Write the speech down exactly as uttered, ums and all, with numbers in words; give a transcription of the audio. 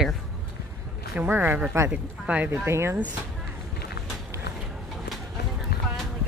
Here. And we're over by the by the bands.